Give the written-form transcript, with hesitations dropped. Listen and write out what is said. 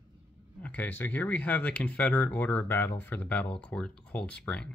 Okay, so here we have the Confederate order of battle for the Battle of Cold Spring.